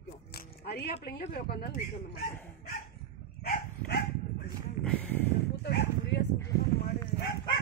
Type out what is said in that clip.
அரியா பிள்ளைங்களே போய் உட்காந்தாலும் நிற்கும் அந்த மாடு. கூத்தாடி முருகேசன் அந்த மாடு.